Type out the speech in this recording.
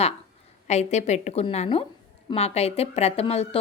అయితే పెట్టుకున్నాను. మాకైతే ప్రతిమలతో.